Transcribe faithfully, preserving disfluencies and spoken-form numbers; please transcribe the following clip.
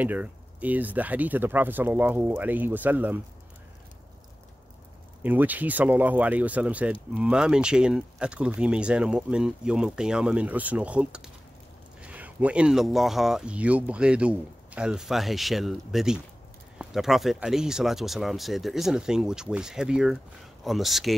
Is the hadith of the Prophet sallallahu alaihi wasallam, in which he sallallahu alaihi wasallam said, "Ma min shay'in athqalu fi mizan mu'min yawm al-qiyamah min husn al-khulq, wa inna Allaha yubghidu al-fahish al-badi." The Prophet alayhi salatu wasalam said, there isn't a thing which weighs heavier on the scale.